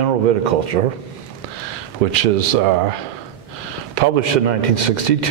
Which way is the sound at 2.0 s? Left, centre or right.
Right.